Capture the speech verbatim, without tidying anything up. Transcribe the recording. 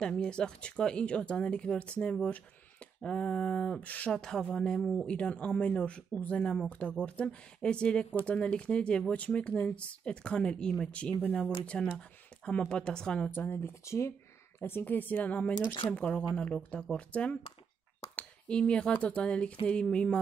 Ես աղջկա ինչ օծանելիք վերցնեմ, որ շատ հավանեմ ու իրան ամեն օր ուզենամ օգտագործեմ։ Այս երեք օծանելիքներից և ոչ մեկն հենց այդքան էլ իմը չի, իմ բնավորությանը համապատասխան օծանելիք չի, այսինքն ես իրան ամեն օր չեմ կարողանալու օգտագործեմ։ Իմ եղած օծանելիքների մի։